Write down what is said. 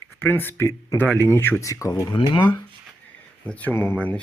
В принципі, далі нічого цікавого нема. На цьому в мене.